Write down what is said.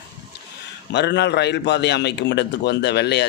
மறுநாள் ரயில் பாதை அமைக்கும் இடத்துக்கு வந்த வெள்ளை.